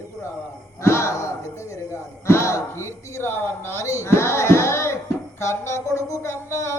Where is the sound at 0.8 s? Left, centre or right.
Left.